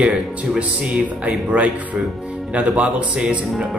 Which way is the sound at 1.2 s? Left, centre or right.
Right.